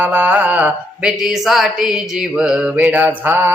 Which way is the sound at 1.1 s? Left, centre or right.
Centre.